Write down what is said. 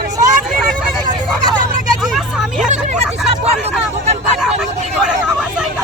সব গেছি, সব বন্ধ করে, দোকানপাট বন্ধ করে।